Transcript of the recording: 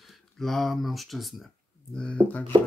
Dla mężczyzny. Także.